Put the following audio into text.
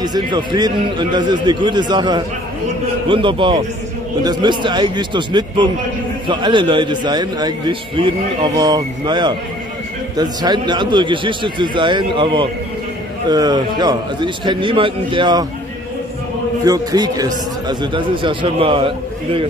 Die sind für Frieden und das ist eine gute Sache. Wunderbar. Und das müsste eigentlich der Schnittpunkt für alle Leute sein, eigentlich Frieden. Aber naja, das scheint eine andere Geschichte zu sein. Aber ja, also ich kenne niemanden, der für Krieg ist. Also das ist ja schon mal eine